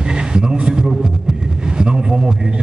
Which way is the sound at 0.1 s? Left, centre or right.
Right.